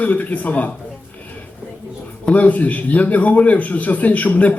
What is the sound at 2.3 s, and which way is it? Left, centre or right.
A man's voice, left.